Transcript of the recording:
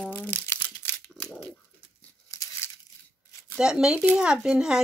That maybe have been hanging.